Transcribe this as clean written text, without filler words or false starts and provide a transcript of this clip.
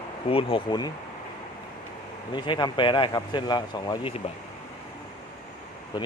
คูณ6หุน อันนี้ใช้ทำแปรได้ครับ เส้นละ 220 บาท